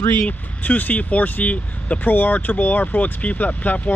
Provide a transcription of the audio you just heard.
3, 2-seat, 4-seat, the Pro R, Turbo R, Pro XP platform.